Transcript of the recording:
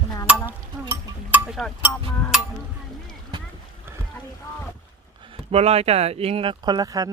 นานแล้วเนาะ แต่ก่อนชอบมาก อันนี้ก็ บัวลอยกับอิงคนละคัน